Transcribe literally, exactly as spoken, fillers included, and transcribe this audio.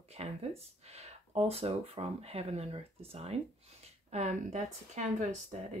Canvas, also from Heaven and Earth Design. Um, that's a canvas that